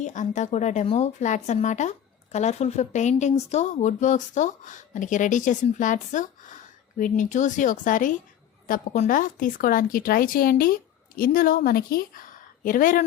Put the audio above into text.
అంతా కూడా demo flats అన్నమాట. కలర్ఫుల్ పెయింటింగ్స్తో, వుడ్ వర్క్స్తో మనకి రెడీ చేసిన ఫ్లాట్స్. వీటిని చూసి ఒకసారి తప్పకుండా తీసుకోవడానికి ట్రై చేయండి. ఇందులో మనకి 22.